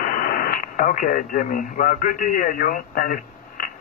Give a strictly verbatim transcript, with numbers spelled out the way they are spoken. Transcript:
Okay, Jimmy. Well, good to hear you. And if